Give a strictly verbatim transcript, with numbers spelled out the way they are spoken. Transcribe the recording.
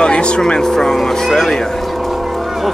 Instrument from Australia.